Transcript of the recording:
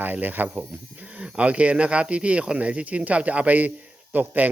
เลยครับผม โอเคนะครับพี่ๆคนไหนที่ชื่นชอบจะเอาไปตกแต่ง